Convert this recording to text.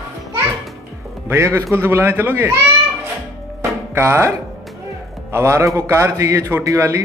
भैया को स्कूल से बुलाने चलोगे? कार? आवारा को कार चाहिए छोटी वाली।